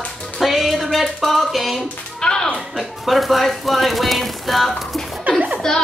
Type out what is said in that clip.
Play the red ball game. Oh! Like butterflies fly away and stuff. Stop.